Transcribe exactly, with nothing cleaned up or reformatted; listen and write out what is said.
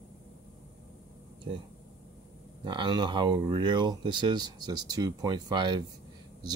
Okay. Now I don't know how real this is. It says two point five.